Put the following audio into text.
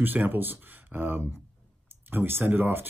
Samples, and we send it off.